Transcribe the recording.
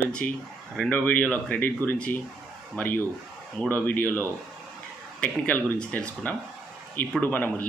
గురించి, రెండో వీడియోలో క్రెడిట్ గురించి మరియు మూడో వీడియోలో టెక్నికల్ గురించి తెలుసుకున్నాం. ఇప్పుడు మనము